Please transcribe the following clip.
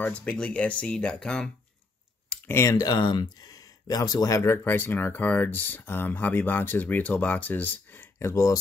Cards, bigleaguesc.com. And obviously we'll have direct pricing on our cards, hobby boxes, retail boxes, as well as